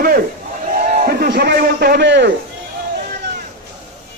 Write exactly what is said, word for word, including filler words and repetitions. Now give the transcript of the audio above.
কিন্তু সবাই বলতে হবে।